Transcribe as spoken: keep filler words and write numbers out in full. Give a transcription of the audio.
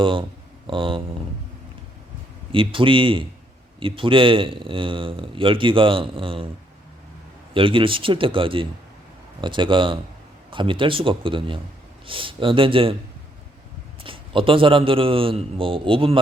어, 이 불이 이 불의 어, 열기가 어, 열기를 식힐 때까지 어, 제가 감히 뗄 수가 없거든요. 근데 이제 어떤 사람들은 뭐 오 분만.